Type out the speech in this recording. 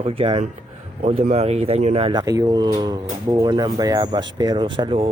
Ko dyan. Although makikita nyo na laki yung bunga ng bayabas, pero sa loob.